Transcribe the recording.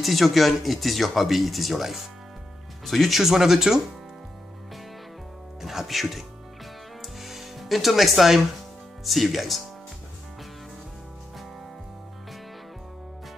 It is your gun, it is your hobby, it is your life. So you choose one of the two, and happy shooting. Until next time, see you guys.